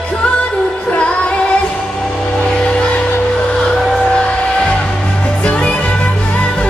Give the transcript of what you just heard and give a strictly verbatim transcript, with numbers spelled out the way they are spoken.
Corner crying. I don't even remember.